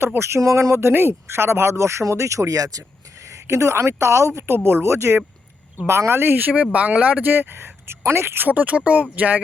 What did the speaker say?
পশ্চিমবঙ্গের মধ্যে নেই, সারা ভারতবর্ষের মধ্যেই ছড়িয়ে আছে। কিন্তু আমি তাও তো বলবো যে বাঙালি হিসেবে বাংলার যে অনেক ছোটো ছোটো জায়গা।